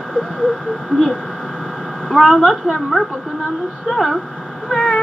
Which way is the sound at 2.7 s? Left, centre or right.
Centre.